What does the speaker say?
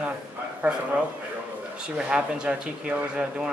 Perfect world. See what happens. TKO is doing.